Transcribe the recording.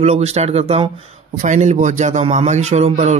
Blog start करता हूँ और फाइनली पहुँच जाता हूँ मामा के शोरूम पर। और।